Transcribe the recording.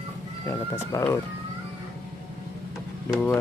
Kita lepas baut. 2.